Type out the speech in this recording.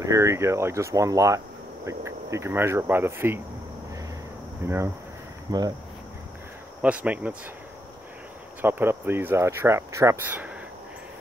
Here you get like just one lot, like you can measure it by the feet, you know, but less maintenance. So I put up these traps.